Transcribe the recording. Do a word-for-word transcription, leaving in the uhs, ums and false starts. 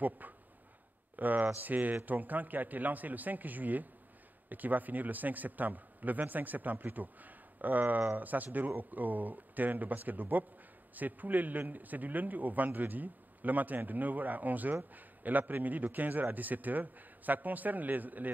Bop. Euh, c'est un camp qui a été lancé le cinq juillet et qui va finir le cinq septembre, le vingt-cinq septembre plutôt. Euh, ça se déroule au, au terrain de basket de Bop. C'est tous les lundis, c'est du lundi au vendredi, le matin de neuf heures à onze heures et l'après-midi de quinze heures à dix-sept heures. Ça concerne les, les